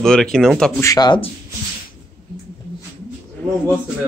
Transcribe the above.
Aqui não tá puxado. Eu não vou acelerar.